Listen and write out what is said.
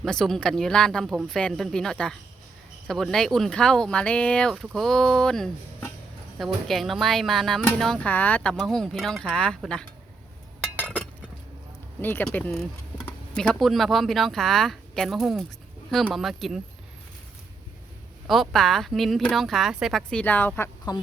มาซุมกันอยู่ร้านทำผมแฟนเพิ่นพี่เนาะจ้ะ สบุนได้อุ่นเข้ามาแล้วทุกคน สบุนแกงหน่อไม้มานำพี่น้องขาตำมะหุ่งพี่น้องขาคุณนะ นี่ก็เป็น มีข้าวปุ้นมาพร้อมพี่น้องขาแกงมะหุ่งเพิ่มเอามากิน โอ้ป่านินพี่น้องขาใส่ผักซีลาวผักหอม